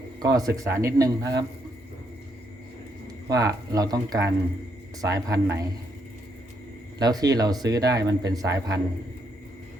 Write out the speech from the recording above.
ก็ศึกษานิดนึงนะครับ ว่าเราต้องการสายพันธุ์ไหน แล้วที่เราซื้อได้มันเป็นสายพันธุ์